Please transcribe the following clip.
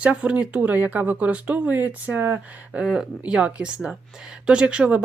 Вся фурнітура, яка використовується, якісна. Тож, якщо ви